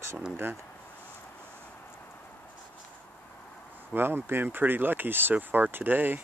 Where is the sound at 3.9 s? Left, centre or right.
Right.